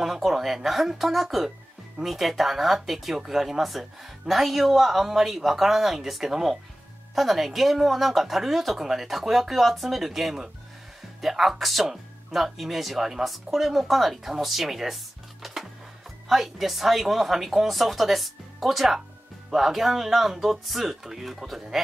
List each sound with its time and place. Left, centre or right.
0.0 s speech: centre
15.4 s music: centre
16.3 s speech: centre